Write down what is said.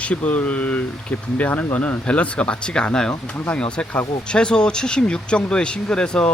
60을 이렇게 분배하는 거는 밸런스가 맞지가 않아요. 상당히 어색하고 최소 76 정도의 싱글에서